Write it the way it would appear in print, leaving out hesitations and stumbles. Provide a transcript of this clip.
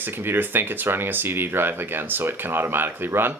The computer think it's running a CD drive again, so it can automatically run.